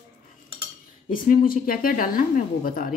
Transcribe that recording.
इसमें मुझे क्या क्या डालना है मैं वो बता रही।